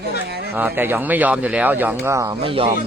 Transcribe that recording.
แต่หยองไม่ยอมอยู่แล้วหยองก็ไม่ยอม